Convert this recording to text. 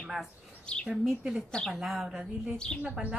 Más. Transmítele esta palabra, dile, esta es la palabra.